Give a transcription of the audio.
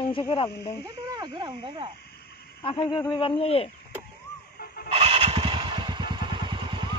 नोंसो गोरा मोनदों। बेखायनोथ' आंहा गोरा मोनबायब्रा। आखाइ गोग्लैबानो जायो।